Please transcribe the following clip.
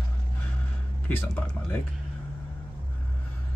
Please don't bite my leg.